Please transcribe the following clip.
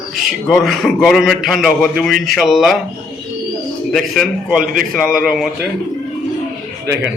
গরমের ঠান্ডা অফার দেবো ইনশাল্লাহ। দেখছেন কোয়ালিটি, দেখছেন আল্লাহর রহমতে দেখেন।